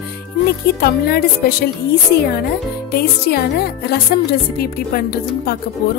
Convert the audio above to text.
இன்னைக்கு தமிழ்நாடு ஸ்பெஷல் ஈஸியான டேஸ்டியான ரசம் ரெசிபி எப்படி பண்ணுறதுன்னு பார்க்க போகிறோம்.